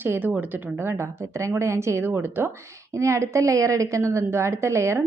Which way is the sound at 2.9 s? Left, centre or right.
Right.